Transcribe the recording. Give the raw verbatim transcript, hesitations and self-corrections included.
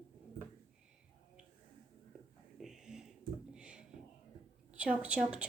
Çok çok çok.